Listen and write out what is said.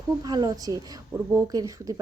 খুব ভালো আছে। ওর বউকে শুধু।